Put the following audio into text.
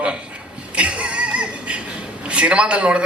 ಸಿನಿಮಾದಲ್ಲಿ ನೋಡಿದ್ರೆ.